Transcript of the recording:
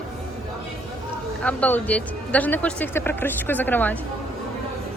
Обалдеть. Даже не хочеться їх тепер кришечкою закривати.